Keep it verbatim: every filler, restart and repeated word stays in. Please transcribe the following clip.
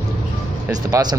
It's the Boston.